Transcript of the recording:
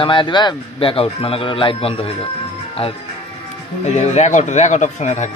নামায় দিবা, back out, মনে করো লাইট বন্ধ হইলো। আর এই যে রেকর্ড অপশনে থাকবে।